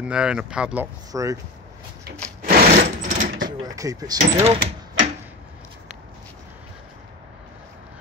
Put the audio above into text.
In there in a padlock through to keep it secure.